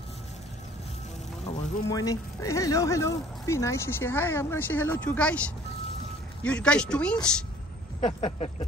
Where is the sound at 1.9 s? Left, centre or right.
Centre.